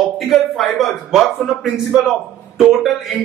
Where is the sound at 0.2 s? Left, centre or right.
Centre.